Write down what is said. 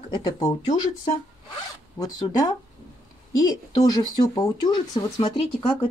Это поутюжится вот сюда. И тоже все поутюжится. Вот смотрите, как это.